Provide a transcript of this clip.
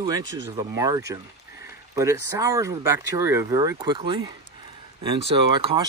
Inches of the margin, but it sours with bacteria very quickly. And so I caution.